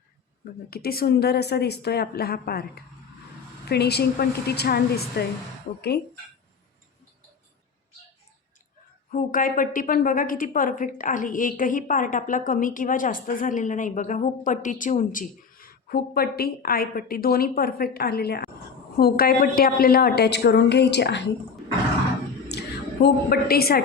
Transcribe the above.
बघा किती सुंदर असा दिसतोय आपला हा पार्ट. फिनिशिंग पण किती छान दिसतंय. ओके, हुकाय पट्टी पण बघा किती परफेक्ट आली. एकही पार्ट आपला कमी किंवा जास्त झालेला नाही. बघा हुक पट्टीची उंची, हुक पट्टी, आय पट्टी दोन्ही परफेक्ट आलेल्या. हुकाय पट्टी आपल्याला अटॅच करून घ्यायची आहे. हुक पट्टीसाठी.